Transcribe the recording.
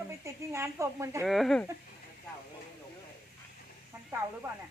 ไปติดที่งานศพเหมือนกัน เออ มันเก่าหรือเปล่าเนี่ย